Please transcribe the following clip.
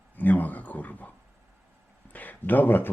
Nie mogę, kurwa. Dobra, to.